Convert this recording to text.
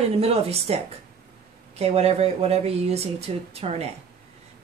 In the middle of your stick. Okay, whatever you're using to turn it.